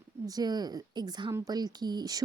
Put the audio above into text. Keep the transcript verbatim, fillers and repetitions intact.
जे एक्झाम्पल की.